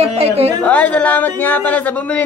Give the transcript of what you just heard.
Ay, salamat nga pala sa bumili.